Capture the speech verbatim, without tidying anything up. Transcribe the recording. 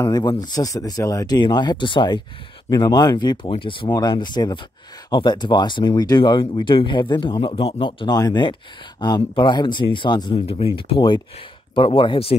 And everyone insists that there's L O D, and I have to say, I mean, my own viewpoint is from what I understand of, of that device. I mean, we do own, we do have them. I'm not, not, not denying that, um, but I haven't seen any signs of them being deployed. But what I have seen